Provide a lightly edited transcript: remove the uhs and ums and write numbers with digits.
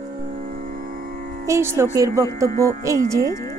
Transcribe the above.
এই শ্লোকের বক্তব্য এই যে,